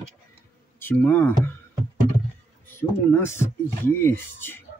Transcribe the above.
Тьма. Все у нас есть.